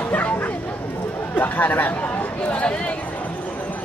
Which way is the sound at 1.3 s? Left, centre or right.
Left.